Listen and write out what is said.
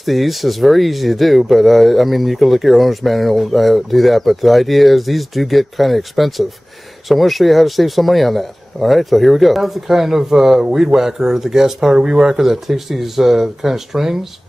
These is very easy to do, but I mean, you can look at your owner's manual, do that, but the idea is these do get kind of expensive. So I'm going to show you how to save some money on that. All right, so here we go. I have the kind of weed whacker, the gas powered weed whacker that takes these kind of strings.